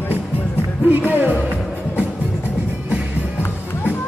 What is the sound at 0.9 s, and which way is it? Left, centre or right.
Speech, right.